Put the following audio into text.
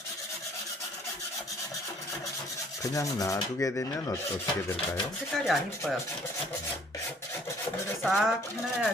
그냥 놔두게 되면 어떻게 될까요? 색깔이 안 이뻐요. 이거를 싹 해놔야.